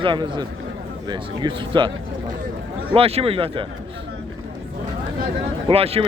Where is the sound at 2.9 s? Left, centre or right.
Right.